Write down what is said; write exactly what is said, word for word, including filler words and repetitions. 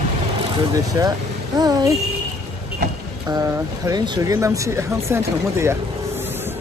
저데샤 Hi. 아, 다른 저기 남시 항상 장모대야.